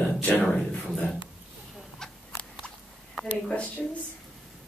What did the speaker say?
Generated from that. Any questions?